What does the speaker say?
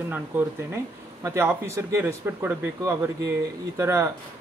ನಾನು ಕೋರ್ತೇನೆ. ಮತ್ತು ಆಫೀಸರ್ಗೆ ರೆಸ್ಪೆಕ್ಟ್ ಕೊಡಬೇಕು ಅವರಿಗೆ ಈ ಥರ.